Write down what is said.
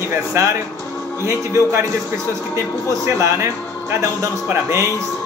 Aniversário. E a gente vê o carinho das pessoas que tem por você lá, né? Cada um dando os parabéns.